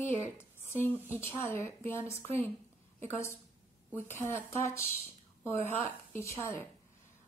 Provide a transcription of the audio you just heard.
Weird seeing each other beyond the screen because we cannot touch or hug each other.